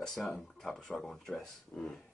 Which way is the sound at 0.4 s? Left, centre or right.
Centre.